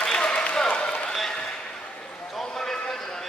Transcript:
ちょんまげ掴んじゃダメ。